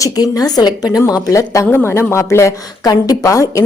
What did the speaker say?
நான் செலக்ட் பண்ண மாப்பிள்ளை தங்கமான மாப்பிள்ளை, கண்டிப்பா.